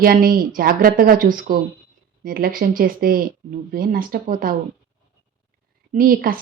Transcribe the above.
ఆరోగ్యాన్ని జాగ్రత్తగా చూసుకో. నిర్లక్ష్యం చేస్తే నువ్వే నష్టపోతావు. నీ కష్ట.